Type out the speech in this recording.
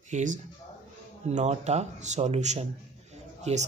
Is not a solution. ये।